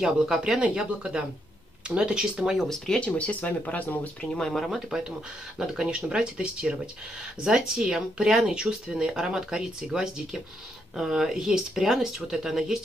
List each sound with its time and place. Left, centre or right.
0.0 s speech: centre
3.0 s speech: left
4.2 s speech: centre
4.5 s speech: centre